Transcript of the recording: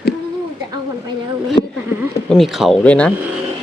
จะเอามันไปแล้วไม่ให้ป๋า ก็มีเขาด้วยนะ